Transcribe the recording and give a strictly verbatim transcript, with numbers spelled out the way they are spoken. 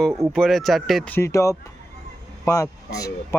উপরে চারটে three top পাঁচ।